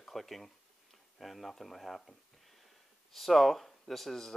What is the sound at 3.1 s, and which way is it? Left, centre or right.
Speech, centre.